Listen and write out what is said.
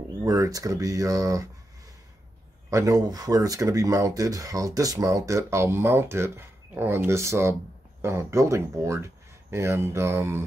Where it's going to be, I know where it's going to be mounted. I'll dismount it. I'll mount it on this building board, and